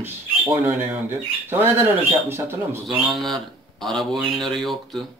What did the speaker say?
Oyun oynuyorum diyor. Sen neden öyle bir şey yapmıştın, hatırlıyor O musun? zamanlar araba oyunları yoktu.